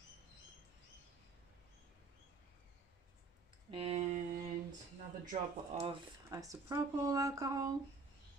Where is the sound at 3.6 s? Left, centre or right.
Right.